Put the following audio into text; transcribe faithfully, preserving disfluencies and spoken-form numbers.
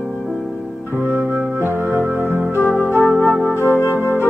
(no speech)